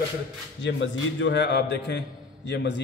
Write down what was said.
फिर ये मज़ीद जो है आप देखें, ये मज़ीद।